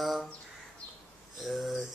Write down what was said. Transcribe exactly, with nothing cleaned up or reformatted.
Eh,